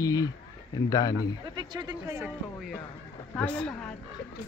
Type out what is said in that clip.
And Danny. May picture din kayo. Sequoia. Tayo lahat.